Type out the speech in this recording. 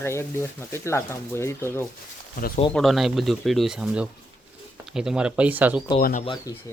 એક દિવસમાં કેટલા કામ હોય હજી તો જો મારે સોપડો ના એ બધું પીડ્યું છે. આમ જો, એ તો મારે પૈસા ચૂકવવાના બાકી છે.